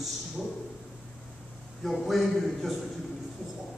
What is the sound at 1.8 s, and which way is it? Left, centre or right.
Speech, centre.